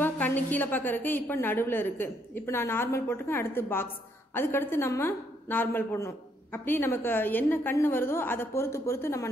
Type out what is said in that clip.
கண்ணு கீழே பக்கம் இருக்குது, இப்போ நடுவில் இருக்குது. இப்போ நான் நார்மல் போட்டிருக்கேன், அடுத்து பாக்ஸ், அதுக்கடுத்து நம்ம நார்மல் போடணும். அப்படி நமக்கு என்ன கண்ணு வருதோ அதை பொறுத்து பொறுத்து நம்ம.